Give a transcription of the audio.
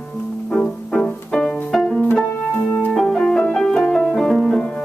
(no speech)